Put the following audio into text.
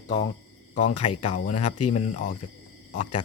กองไข่เก่านะครับ ที่มันออกจาก